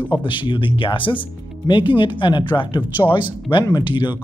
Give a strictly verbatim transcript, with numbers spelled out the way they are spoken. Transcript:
Of the shielding gases, making it an attractive choice when material